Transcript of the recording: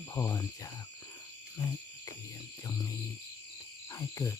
พรจาก แม่ตะเคียนจงมี ให้เกิด